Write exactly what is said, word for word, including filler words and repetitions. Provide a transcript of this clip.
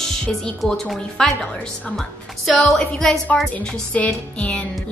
Is equal to only five dollars a month. So if you guys are interested in